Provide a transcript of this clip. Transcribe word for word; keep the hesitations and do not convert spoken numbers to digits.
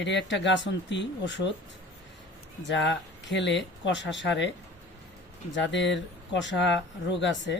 এটি একটা গাছন্তি ওষুধ যা খেলে কষা সারে। যাদের কষা রোগ আছে।